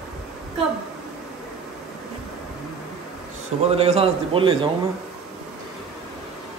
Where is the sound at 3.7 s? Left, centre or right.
Centre.